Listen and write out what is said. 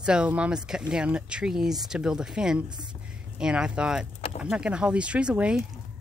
So Mama's cutting down trees to build a fence, and I thought, I'm not going to haul these trees away.